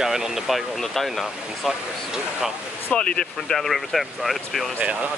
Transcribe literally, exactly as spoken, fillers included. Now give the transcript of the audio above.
Going on the boat on the donut in Cyprus. Slightly different down the River Thames though, to be honest. Yeah, I